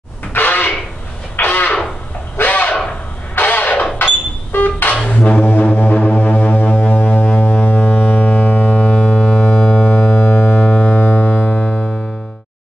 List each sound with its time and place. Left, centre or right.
0.3 s a sound: left
4.5 s music: left
5.4 s foghorn: left
7.6 s ship: left
9.8 s music: left